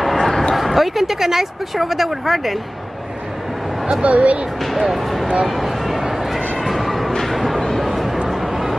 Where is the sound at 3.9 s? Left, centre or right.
Right.